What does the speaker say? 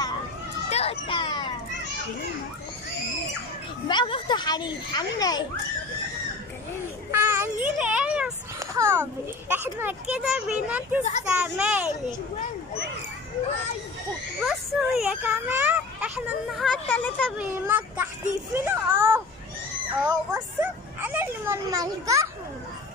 توتا. معاك أخت حنين. حنين إيه؟ حنين إيه يا صحابي؟ إحنا كده بنات الزمالك. بصوا يا جماعة، إحنا النهارده 3 بمكة احتفلوا اهو. اهو بصوا، أنا اللي ململجهم.